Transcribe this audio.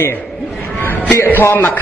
ពាក្យធម្ម។